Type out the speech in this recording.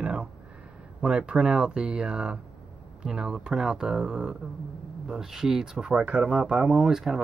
When I print out the sheets before I cut them up, I'm always kind of